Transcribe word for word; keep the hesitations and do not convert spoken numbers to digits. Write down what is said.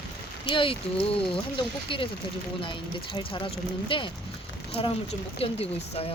이 아이도 한동 꽃길에서 데리고 온 아이인데 잘 자라줬는데 바람을 좀 못 견디고 있어요.